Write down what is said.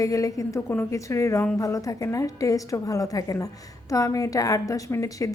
গেলে কিন্তু কোনো কিছুরই রং ভালো থাকে না, টেস্টও ভালো থাকে না। তো আমি এটা 8-10 মিনিট সিদ্ধ।